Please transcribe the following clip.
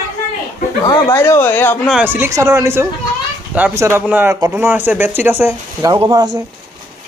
অঁ বাইদেউ, এই আপোনাৰ চিলিক চাদৰ আনিছোঁ, তাৰপিছত আপোনাৰ কটনৰ আছে, বেডশ্বীট আছে, গাৰু কভাৰ আছে।